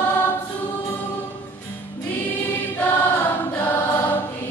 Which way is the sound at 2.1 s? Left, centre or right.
Left.